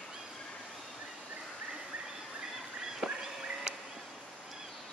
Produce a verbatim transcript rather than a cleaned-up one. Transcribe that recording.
(no speech)